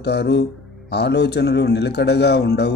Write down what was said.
ఆలోచనలు నిలకడగా ఉండవు.